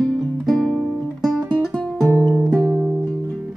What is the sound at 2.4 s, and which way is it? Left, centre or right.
Music, centre.